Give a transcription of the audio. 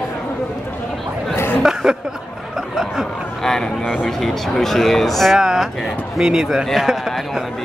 I don't know who she is. Yeah. Okay. Me neither. Yeah, I don't want to be.